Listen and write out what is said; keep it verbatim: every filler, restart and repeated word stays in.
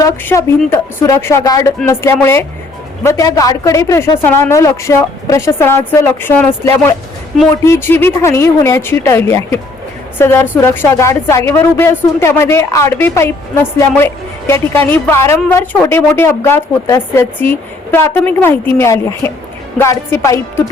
सुरक्षा भिंत, सुरक्षा गार्ड नसल्यामुळे व त्या गार्डकडे प्रशासनानं लक्ष प्रशासनाचं लक्ष नसल्यामुळे मोठी जीवितहानी होण्याची टळली आहे. सदर सुरक्षा गार्ड जागेवर उभे असून त्यामध्ये आडवे पाईप नसल्यामुळे या ठिकाणी वारंवार छोटे मोठे अपघात होत असल्याची प्राथमिक माहिती मिळाली आहे. गार्डचे पाईप तुटून.